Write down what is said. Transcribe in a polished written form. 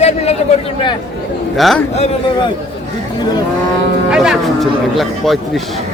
হ্যাঁ, দর্শক শুনছেন, 1,35,000।